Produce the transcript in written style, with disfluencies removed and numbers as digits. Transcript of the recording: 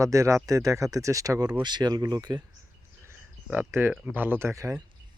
আপনাদের রাতে দেখাতে চেষ্টা করব শিয়ালগুলোকে, রাতে ভালো দেখায়।